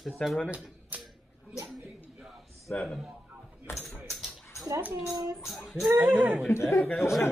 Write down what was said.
Is 700? Yeah. 7. Gracias. I knew it was that. Okay,